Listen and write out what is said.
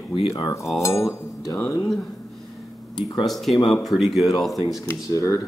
We are all done. The crust came out pretty good, all things considered.